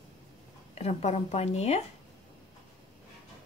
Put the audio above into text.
Rempah-rempah ni ya.